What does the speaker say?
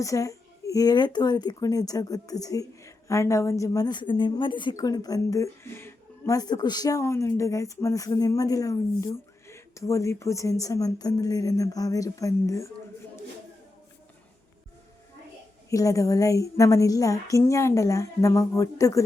ಪೂಜೆ ಏರೇ ತೂವರೆ ತಿಕ್ಕುಂಡು ಇಜ್ಜ ಗೊತ್ತುಜಿ, ಆಂಡ ಒಂಜಿ ಮನಸ್ಸುಗು ನೆಮ್ಮದಿ ಸಿಕ್ಕುಂಡು ಪಂದ್ ಮಸ್ತ್ ಖುಷಿ ಆವೊಂದುಂಡು ಗೈಸ್. ಮನಸ್ಸುಗು ನೆಮ್ಮದಿಲ ಉಂಡು. ತೂವೊಲಿ ಪೂಜೆ ಎಂಚ ಮಂತೊಂದುಲ್ಲೆರ್ ಎನ್ನ ಬಾವೆರ್ ಪಂದ್. ಇಲ್ಲದ ಉಲಯಿ ನಮನ ಇಲ್ಲ ಕಿನ್ಯ ಆಂಡಲ ನಮ ಒಟ್ಟುಗುಲ್ಲ.